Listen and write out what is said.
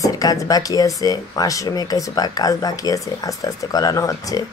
কাজ বাকি আছে, ওয়াশরুমে কিছু কাজ বাকি আছে, আস্তে আস্তে করানো হচ্ছে।